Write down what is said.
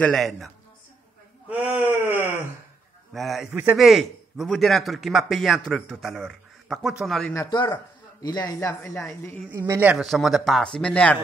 De laine. Vous savez, je vais vous dire un truc, il m'a payé un truc tout à l'heure. Par contre, son ordinateur, il m'énerve, son mot de passe, il m'énerve.